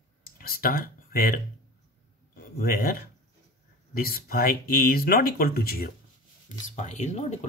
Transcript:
Star where this phi is not equal to 0. This phi is not equal.